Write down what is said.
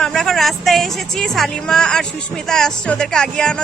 আমরা এখন রাস্তায় এসেছি, সালিমা আর সুস্মিতা আসছে ওদেরকে আগিয়ে আনার।